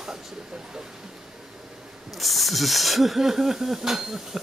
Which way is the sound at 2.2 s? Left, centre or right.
Centre.